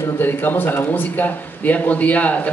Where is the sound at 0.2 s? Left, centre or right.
Left.